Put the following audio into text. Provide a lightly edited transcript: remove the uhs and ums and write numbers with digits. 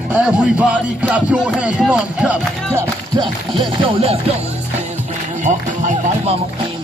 Everybody clap your hands. Come on, clap, clap, clap. Let's go, let's go. Oh, high five, mama.